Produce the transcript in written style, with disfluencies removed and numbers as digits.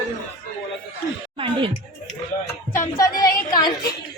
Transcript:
मांडी. चमचा दिला की कांती.